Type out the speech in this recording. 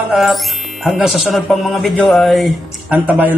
At hanggang sa sunod pang mga video ay antabayan.